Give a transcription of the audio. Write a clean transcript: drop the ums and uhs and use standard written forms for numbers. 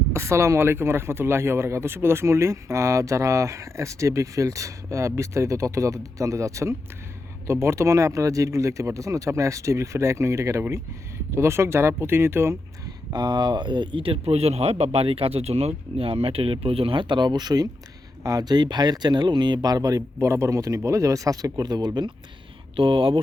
আসসালামু আলাইকুম রহমতুল্লাহি আবরাকাত। সুপ্রিয় দর্শক মণ্ডলী, যারা এসটি ব্রিকফিল্ড বিস্তারিত তথ্য জানতে যাচ্ছেন, তো বর্তমানে আপনারা যে ইটগুলো দেখতে পাচ্ছেন হচ্ছে আপনার এসটি ব্রিকফিল্ড ১ নং ইটের ক্যাটাগরি। তো দর্শক, যারা প্রতিনিয়ত ইটের প্রয়োজন হয় বা বাড়ির কাজের জন্য ম্যাটেরিয়ালের প্রয়োজন হয়, তারা অবশ্যই যেই ভাইয়ের চ্যানেল উনি বারবারই বরাবর মতনই বলে যে ভাই সাবস্ক্রাইব করতে বলবেন। তো অবশ্যই।